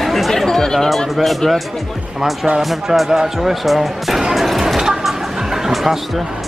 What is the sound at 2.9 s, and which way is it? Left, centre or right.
Speech, centre.